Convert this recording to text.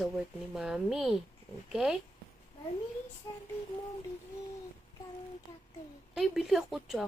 Sa work ni Mami. Okay? Mami, sabi mo bili kang Chuckie. Ay, bili ako.